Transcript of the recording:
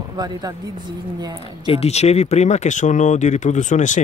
Varietà di zinnie. E dicevi prima che sono di riproduzione semplice.